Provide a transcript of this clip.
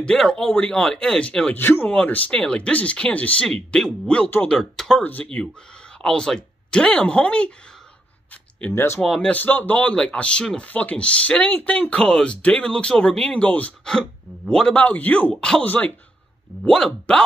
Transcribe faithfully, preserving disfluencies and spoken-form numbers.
They are already on edge, and like, you don't understand. Like, this is Kansas City. They will throw their turds at you. I was like, damn, homie. And that's why I messed up, dog. Like, I shouldn't have fucking said anything, cause David looks over at me and goes, what about you? I was like, what about